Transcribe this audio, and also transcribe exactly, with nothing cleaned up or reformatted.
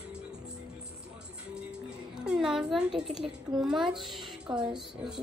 I'm not gonna take it like too much because it's